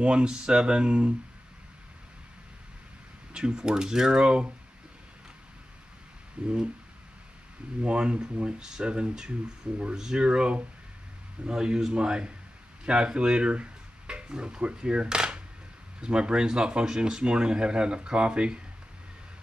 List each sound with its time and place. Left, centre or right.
0.0 s speech: right
3.3 s speech: centre
6.4 s speech: right
7.8 s speech: right